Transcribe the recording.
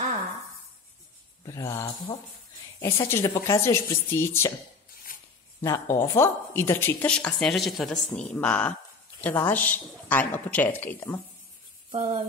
A. Bravo. E, sad ćeš da pokazuješ prstićem na ovo i da čitaš, a Sneža će to da snima. Da važi? Ajmo, od početka idemo. Polovina.